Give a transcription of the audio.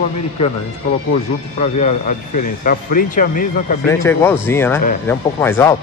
Americana. A gente colocou junto para ver a diferença. A frente é a mesma cabine. A frente é igualzinha, né? É. Ele é um pouco mais alto.